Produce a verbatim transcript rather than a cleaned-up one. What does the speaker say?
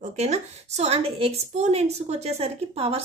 ఓకేనా? So and ఎక్స్పోనెంట్స్కి వచ్చేసరికి power.